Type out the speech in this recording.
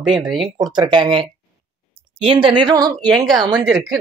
அப்படின்றதையும் கொடுத்துருக்காங்க. இந்த நிறுவனம் எங்கே அமைஞ்சிருக்கு?